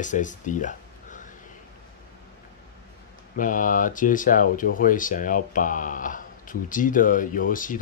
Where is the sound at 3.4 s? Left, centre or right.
Left.